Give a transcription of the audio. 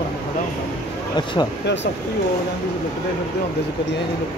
کھڑا ہوندا سی۔ اچھا۔ فیر سختی ہو جاندی سی، لکدے پھردے ہوندے سی، کدی انج۔